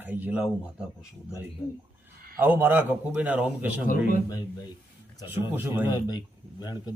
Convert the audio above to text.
ખાઈ ગયેલા આવું માતા પૂછું ભાઈ, આવું મારા કકુબેના રોમ કૃષ્ણ ભાઈ. શું પૂછું ભાઈ? ભાઈ.